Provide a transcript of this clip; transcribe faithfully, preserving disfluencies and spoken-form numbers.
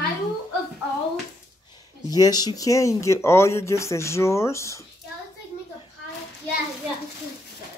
Of all. Yes, you can. You can get all your gifts that's yours. Yeah, let's like make a pile. Yeah, yeah.